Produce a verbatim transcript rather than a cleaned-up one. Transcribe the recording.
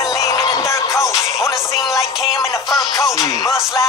Lean in the third coat. On the scene like Cam in the fur coat. Mm. Must slide.